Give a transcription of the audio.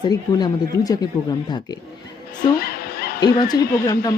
তারিখ বলে আমাদের দুই জায়গায় প্রোগ্রাম থাকে। সো এই বছরের প্রোগ্রামটা।